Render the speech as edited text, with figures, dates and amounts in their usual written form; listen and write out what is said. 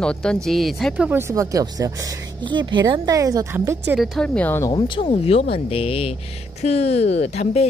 어떤지 살펴볼 수밖에 없어요. 이게 베란다에서 담배재를 털면 엄청 위험한데 그 담배